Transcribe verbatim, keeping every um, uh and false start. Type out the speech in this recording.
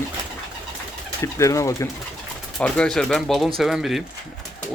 Tiplerine bakın. Arkadaşlar, ben balon seven biriyim.